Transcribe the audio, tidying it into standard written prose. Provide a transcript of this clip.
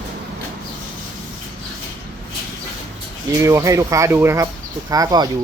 รีวิวให้ลูกค้าดูนะครับ ลูกค้าก็อยู่